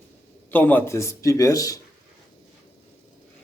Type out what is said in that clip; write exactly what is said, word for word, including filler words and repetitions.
Domates, biber.